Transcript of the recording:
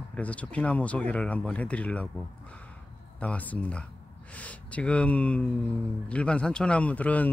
그래서 초피나무 소개를 한번 해드리려고 나왔습니다. 지금 일반 산초나무들은